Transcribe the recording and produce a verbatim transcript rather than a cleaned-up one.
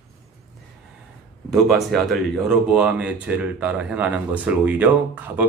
느밧의 아들 여로보암의 죄를 따라 행하는 것을 오히려 값없.